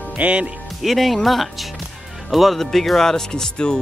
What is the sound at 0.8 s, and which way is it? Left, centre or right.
Speech, centre.